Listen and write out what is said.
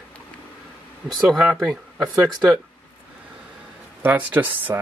I'm so happy I fixed it. That's just sad.